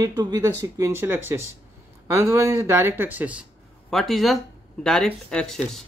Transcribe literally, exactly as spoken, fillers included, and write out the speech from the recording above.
Need to be the sequential access. Another one is direct access. What is a direct access?